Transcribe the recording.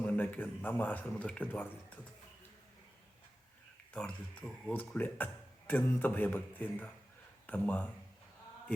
ಅನ್ನೋಕ್ಕೆ ನಮ್ಮ ಆಶ್ರಮದಷ್ಟೇ ದೊಡ್ಡದಿತ್ತದು, ದೊಡ್ಡದಿತ್ತು. ಹೋದ ಕೂಡಲೇ ಅತ್ಯಂತ ಭಯಭಕ್ತಿಯಿಂದ ತಮ್ಮ.